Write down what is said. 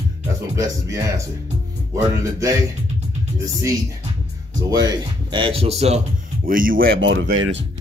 That's when blessings be answered. Word of the day, deceit. So, hey, ask yourself, where you at, motivators?